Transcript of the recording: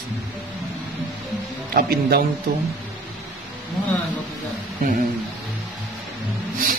Up and down to. Mga.